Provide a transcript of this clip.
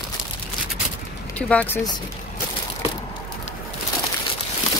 Two boxes.